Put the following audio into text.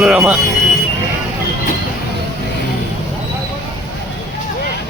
Rama.